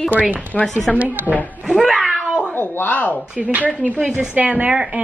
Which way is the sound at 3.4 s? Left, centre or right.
Right.